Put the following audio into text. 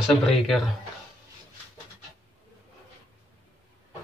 Sa breaker.